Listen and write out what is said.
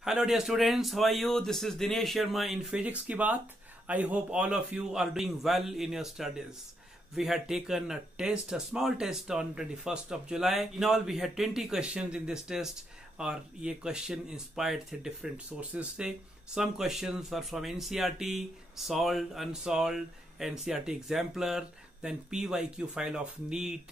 Hello dear students, how are you? This is Dinesh Sharma in Physics Ki Baat. I hope all of you are doing well in your studies. We had taken a test, a small test on 21st of July. In all, we had 20 questions in this test और ये question inspired थे different sources से. Some questions were from NCERT, solved, unsolved, NCERT exemplar, then PYQ file of NEET.